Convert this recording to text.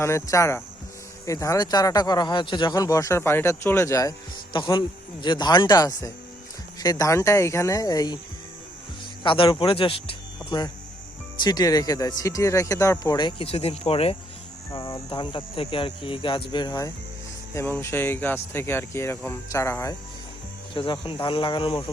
ধানের চারা। এই ধানের চারাটা করা হয় হচ্ছে যখন বর্ষার পানিটা চলে যায়, তখন যে ধানটা আছে সেই ধানটা এখানে এই কাদার উপরে জাস্ট আপনার ছিটিয়ে রেখে দেয়। ছিটিয়ে রেখে দেওয়ার পরে কিছুদিন পরে ধানটার থেকে আর কি গাছ বের হয় এবং সেই গাছ থেকে আর কি এরকম চারা হয়। তো যখন ধান লাগানোর মৌসুম।